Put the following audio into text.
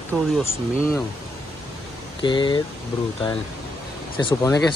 Esto, Dios mío. Qué brutal. Se supone que